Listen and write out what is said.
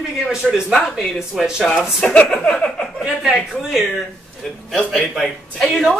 Gamer shirt is not made in sweatshops. Get that clear. It's made by. And you know